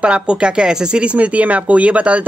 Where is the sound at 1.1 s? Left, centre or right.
Right.